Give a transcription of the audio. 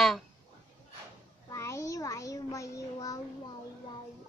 Wai, wai, wai, wow, wow, wow.